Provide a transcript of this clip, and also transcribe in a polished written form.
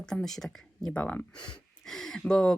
Dawno się tak nie bałam, bo